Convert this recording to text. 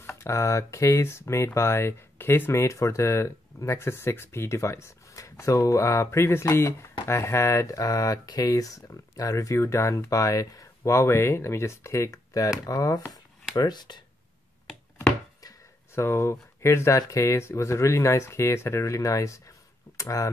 Case made by Casemate for the Nexus 6P device. So previously I had a case review done by Huawei. Let me just take that off first. So here's that case. It was a really nice case, had a really nice